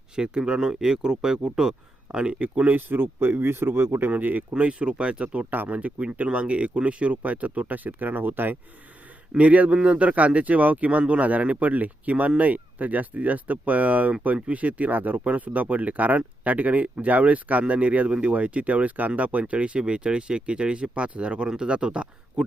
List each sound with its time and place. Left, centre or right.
0.2 s speech: right
2.1 s speech: right
2.6 s speech: right
4.1 s speech: right
4.5 s speech: right
9.4 s speech: right
15.2 s speech: right